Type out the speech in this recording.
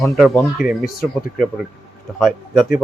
ঘণ্টার বন্ধ ঘিরে মিশ্র প্রতিক্রিয়া পরিলক্ষিত হয়। জাতীয়।